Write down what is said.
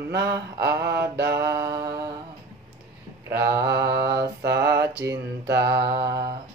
Pernah ada rasa cinta.